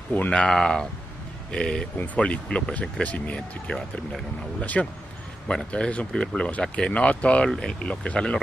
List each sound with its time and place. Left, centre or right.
0.3 s speech: centre